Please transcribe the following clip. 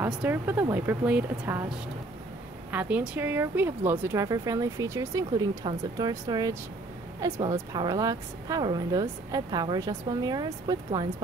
Defroster with a wiper blade attached. At the interior, we have loads of driver-friendly features, including tons of door storage, as well as power locks, power windows, and power adjustable mirrors with blind spot.